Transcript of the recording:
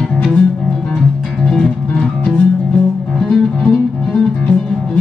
(no speech)